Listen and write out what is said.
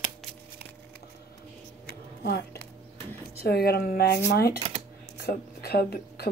Alright. So we got a Magmite, Cub.